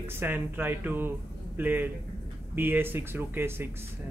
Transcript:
And try to play ba6, rook a6.